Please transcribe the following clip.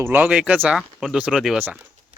Vlog एकच हा, पण दुसरो दिवस हा.